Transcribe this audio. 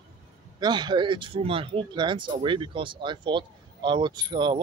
Yeah, it threw my whole plans away because I thought I would